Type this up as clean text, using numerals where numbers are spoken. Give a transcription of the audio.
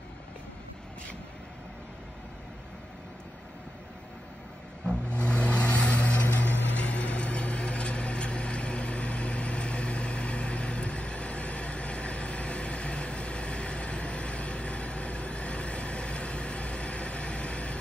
(no speech)